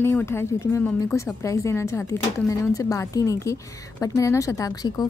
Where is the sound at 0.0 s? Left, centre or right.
Centre.